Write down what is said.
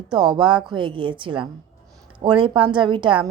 তো অবাক হয়ে গিয়েছিলাম। ওর এই পাঞ্জাবিটা আমি।